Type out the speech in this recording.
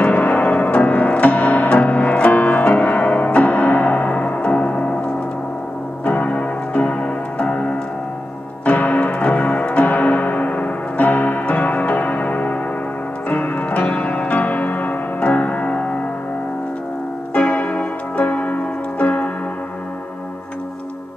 (no speech)